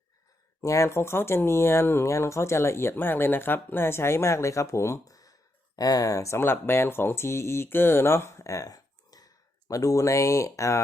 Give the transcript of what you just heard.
งานของเขาจะเนียน งานของเขาจะละเอียดมากเลยนะครับ น่าใช้มากเลยครับผม สำหรับแบรนด์ของ T Eager เนาะ มาดูใน